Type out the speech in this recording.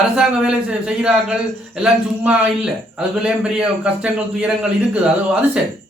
அரசாங்க வேலை செய்கிறார்கள் எல்லாம் சும்மா இல்லை, அதுக்குள்ளேயும் பெரிய கஷ்டங்கள் துயரங்கள் இருக்குது. அது சரி.